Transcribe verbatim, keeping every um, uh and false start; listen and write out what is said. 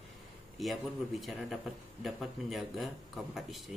Ia pun berbicara dapat dapat menjaga keempat istrinya.